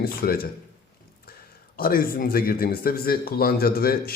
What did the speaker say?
Sürece. Arayüzümüze girdiğimizde bizi kullanıcı adı ve